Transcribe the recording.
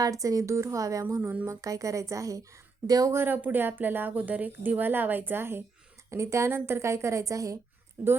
अडचणी दूर व्हाव्या म्हणून मग काय करायचं आहे, देवघरापुढे आपल्याला अगोदर एक दिवा लावायचा आहे आणि त्यानंतर काय करायचं आहे, दोन.